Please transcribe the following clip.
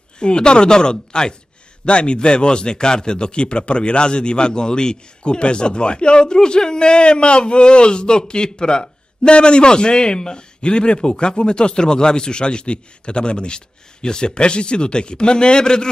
Dobro, dobro, ajde. Daj mi dve vozne karte do Kipra prvi razred i vagon li kupe za dvoje. Jao, druže, nema voz do Kipra. Nema ni voz? Nema. Ili bre, pa u kakvu me to strmoglavicu šalješ ti kad tamo nema ništa? Jel se pešici do te Kipra? Ma ne bre, druže.